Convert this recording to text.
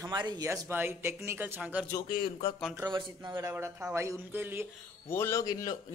हमारे यश भाई टेक्निकल शंकर, जो कि उनका कंट्रोवर्सी इतना बड़ा बड़ा था भाई, उनके लिए वो लोग इन